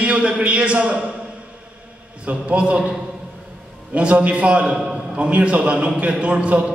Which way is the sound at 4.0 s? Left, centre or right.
Right.